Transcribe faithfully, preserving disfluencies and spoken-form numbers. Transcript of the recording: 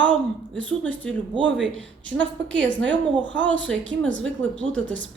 Відсутності любові чи, навпаки, знайомого хаосу, який ми звикли плутати з